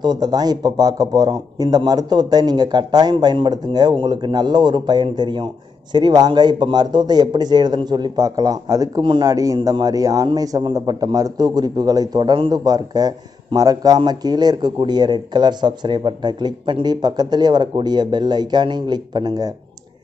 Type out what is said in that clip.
மருத்துவத்தை தான் இப்போ பார்க்க போகிறோம். இந்த மருத்துவத்தை நீங்கள் கட்டாயம் பயன்படுத்துங்க, உங்களுக்கு நல்ல ஒரு பயன் தெரியும். சரி வாங்க, இப்போ மருத்துவத்தை எப்படி செய்கிறதுன்னு சொல்லி பார்க்கலாம். அதுக்கு முன்னாடி இந்த மாதிரி ஆண்மை சம்மந்தப்பட்ட மருத்துவ குறிப்புகளை தொடர்ந்து பார்க்க மறக்காமல் கீழே இருக்கக்கூடிய red colour subscribe பட்டனை கிளிக் பண்ணி பக்கத்துலேயே வரக்கூடிய பெல் ஐக்கானையும் கிளிக் பண்ணுங்கள்.